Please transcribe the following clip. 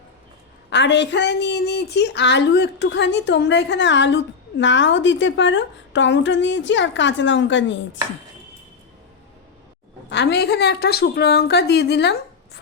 আর এখানে নিয়ে নিয়েছি আলু একটুখানি, তোমরা এখানে আলু নাও দিতে পারো। টমেটো নিয়েছি আর কাঁচা লঙ্কা নিয়েছি। আমি এখানে একটা শুকনো লঙ্কা দিয়ে দিলাম।